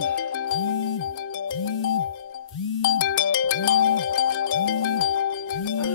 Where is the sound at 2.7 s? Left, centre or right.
Left.